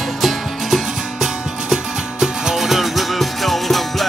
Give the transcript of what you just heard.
Oh, the river's cold and black.